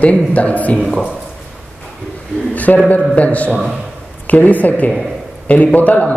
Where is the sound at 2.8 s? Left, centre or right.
Left.